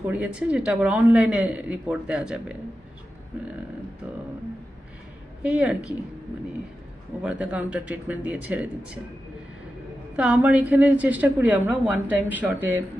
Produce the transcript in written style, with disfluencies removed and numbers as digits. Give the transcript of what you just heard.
করিয়েছে, যেটা আবার অনলাইনে রিপোর্ট দেওয়া যাবে। তো এই আর কি, মানে over the counter treatment দিয়ে ছেড়ে দিচ্ছে। তো আমার এখানে চেষ্টা করি আমরা ওয়ান টাইম শটে।